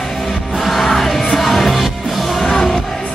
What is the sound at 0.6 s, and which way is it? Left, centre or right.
Music, centre.